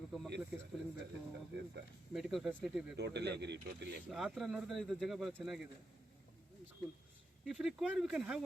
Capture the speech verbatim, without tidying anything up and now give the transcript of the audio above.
ಮಕ್ಕಳಿಗೆ ಸ್ಕೂಲಿಂಗ್ ಬೇಕು, medical facility ಬೇಕು. Totally agree, totally. So ಆ ಥರ ನೋಡಿದ್ರೆ ಇದು ಜಾಗ ಭಾಳ ಚೆನ್ನಾಗಿದೆ school. If require, we can have.